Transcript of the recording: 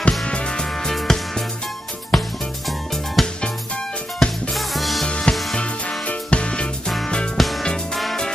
(no speech)